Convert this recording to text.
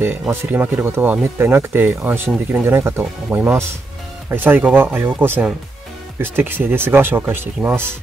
で、競り負けることはめったになくて安心できるんじゃないかと思います。はい、最後はアヨコセン。薄適性ですが紹介していきます。